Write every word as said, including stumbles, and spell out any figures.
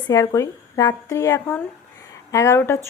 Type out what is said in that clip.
Share করি। রাত্রি এখন এগারোটা।